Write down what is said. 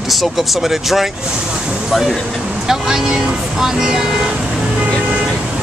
To soak up some of that drink. Right here. No onions on the.